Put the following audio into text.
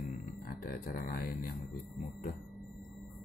Ada cara lain yang lebih mudah.